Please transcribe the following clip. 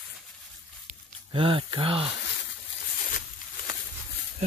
Good girl.